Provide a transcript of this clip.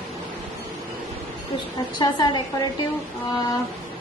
कुछ अच्छा सा डेकोरेटिव।